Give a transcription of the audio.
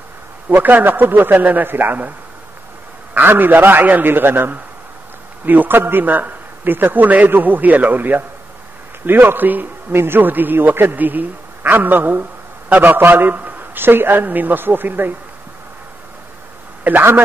وكان قدوة لنا في العمل، عمل راعيا للغنم ليقدم، لتكون يده هي العليا، ليعطي من جهده وكده عمه أبا طالب شيئا من مصروف البيت. العمل.